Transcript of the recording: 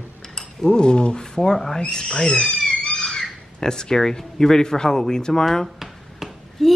Ooh, four-eyed spider. That's scary. You ready for Halloween tomorrow?